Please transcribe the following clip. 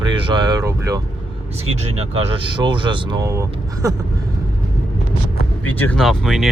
Приїжджаю, роблю східження, кажуть, що вже знову. Підігнав мені.